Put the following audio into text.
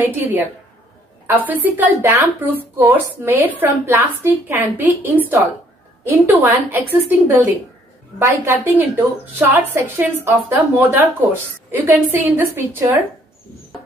Material. A physical damp-proof course made from plastic can be installed into an existing building by cutting into short sections of the mortar course. You can see in this picture.